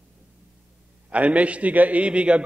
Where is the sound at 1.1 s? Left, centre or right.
Right.